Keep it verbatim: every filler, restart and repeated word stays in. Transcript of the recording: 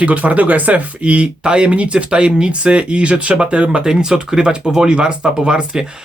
Takiego twardego S F i tajemnicy w tajemnicy i że trzeba te tajemnice odkrywać powoli, warstwa po warstwie.